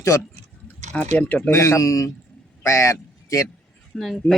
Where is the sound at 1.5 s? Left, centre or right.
Left.